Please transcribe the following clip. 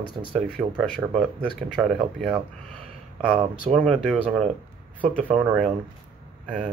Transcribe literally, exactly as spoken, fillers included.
Constant steady fuel pressure, but this can try to help you out. Um, so what I'm gonna do is I'm gonna flip the phone around and